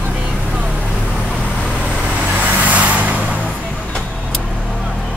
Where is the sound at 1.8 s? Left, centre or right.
Right.